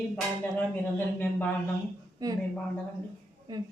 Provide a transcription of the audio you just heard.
బాగుండారా మీరందరూ? మేము బాగున్నాము, మీరు బాగుండారండి.